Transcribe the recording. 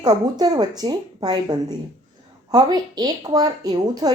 કબૂતર વચ્ચે ભાઈબંધી. હવે એકવાર એવું થયું.